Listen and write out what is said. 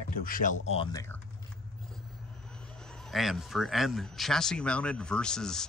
Ectoshell on there. And chassis mounted versus